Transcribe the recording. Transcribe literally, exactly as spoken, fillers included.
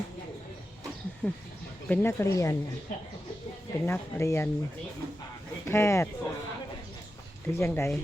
เป็นนักเรียน เป็นนักเรียน แพทย์ หรือยังไง